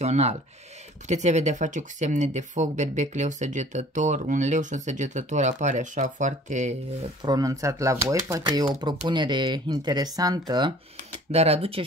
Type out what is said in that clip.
Puteți avea de-a face cu semne de foc, berbec, leu, săgetător, un leu și un săgetător apare așa foarte pronunțat la voi. Poate e o propunere interesantă, dar aduce.